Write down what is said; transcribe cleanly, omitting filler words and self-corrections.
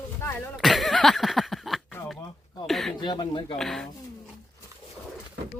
ได้แล้วเรา เข้าบ่ ก็ไม่เป็นเชื้อมันเหมือนเก่าเนาะ